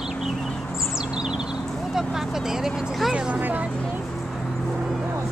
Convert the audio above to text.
उँधो पार्कको धेरै मान्छे। रमाइलो।